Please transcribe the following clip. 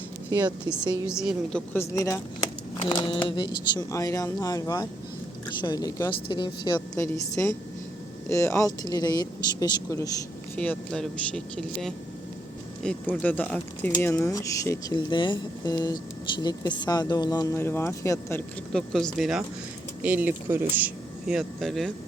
Fiyatı ise 129 lira. Ve içim ayranlar var. Şöyle göstereyim, fiyatları ise 6 lira 75 kuruş fiyatları bu şekilde. Evet, burada da Activia'nın şu şekilde çilek ve sade olanları var. Fiyatları 49 lira 50 kuruş fiyatları.